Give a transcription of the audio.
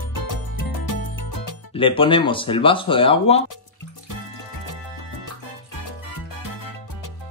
Le ponemos el vaso de agua.